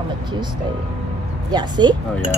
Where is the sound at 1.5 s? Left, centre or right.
Centre.